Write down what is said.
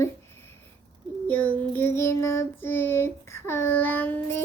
영국에너지 칼라니.